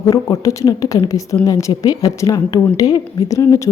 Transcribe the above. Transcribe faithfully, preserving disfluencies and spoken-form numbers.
కొట్టొచ్చినట్టు కనిపిస్తుంది అని చెప్పి అర్చన అంటూ ఉంటే మిథునను.